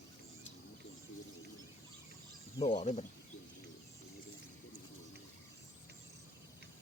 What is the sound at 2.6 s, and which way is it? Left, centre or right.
Speech, left.